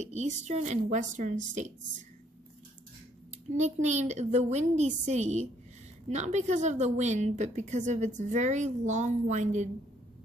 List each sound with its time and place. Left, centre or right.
0.0 s a woman's voice: right
3.5 s a woman's voice: right